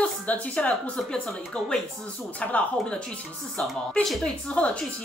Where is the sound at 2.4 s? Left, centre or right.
Left.